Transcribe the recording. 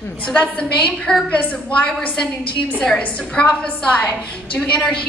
So that's the main purpose of why we're sending teams there, is to prophesy, do inner